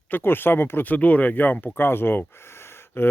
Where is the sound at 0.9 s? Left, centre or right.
Left.